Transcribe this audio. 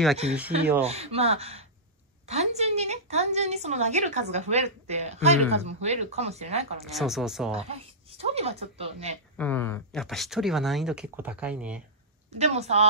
は厳しいよ。まあ、単純にその投げる数が増えるって、入る数も増えるかもしれないからね。そうそうそう。あれ、一人はちょっとね。うん。やっぱ一人は難易度結構高いね。でもさ、